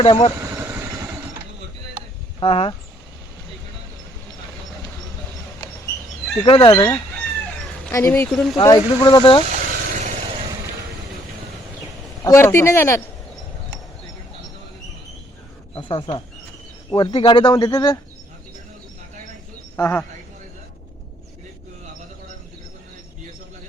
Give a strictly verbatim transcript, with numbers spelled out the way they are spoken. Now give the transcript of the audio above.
डॅमवर. हां हां, तिकडे जायचं का? आणि मग इकडून कुठं? हा, इकडे कुठे जातं? वरती नाही जाणार. असा असा वरती गाडी जाऊन देते ते. हां हां.